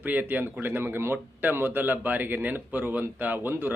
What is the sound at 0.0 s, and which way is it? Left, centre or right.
Speech, right.